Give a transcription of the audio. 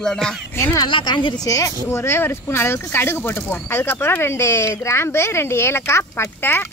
எண்ணெய் நல்லா காஞ்சிருச்சு. ஒரே ஒரு ஸ்பூன் அளவுக்கு கடுகு போட்டுக்குவோம். அதுக்கப்புறம் 2 கிராம்பு, 2 ஏலக்காய், பட்டை.